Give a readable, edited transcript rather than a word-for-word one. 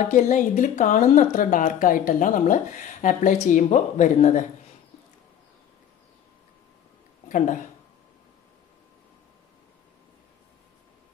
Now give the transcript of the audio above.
ബാക്കിയെല്ലാം ഇതിൽ കാണുന്ന അത്ര ഡാർക്കായിട്ടല്ല നമ്മൾ അപ്ലൈ ചെയ്യുമ്പോൾ വരുന്നത്. കണ്ടോ?